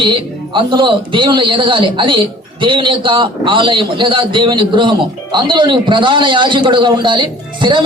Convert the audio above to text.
అందులో దేవుని ఎదగాలి. అది దేవుని యొక్క ఆలయము లేదా దేవుని గృహము. అందులో నువ్వు ప్రధాన యాజకుడుగా ఉండాలి. స్థిరమైన.